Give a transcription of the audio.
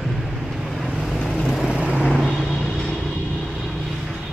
(no speech)